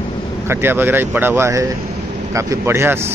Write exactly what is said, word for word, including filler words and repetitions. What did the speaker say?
खटिया वगैरह भी पड़ा हुआ है, काफ़ी बढ़िया।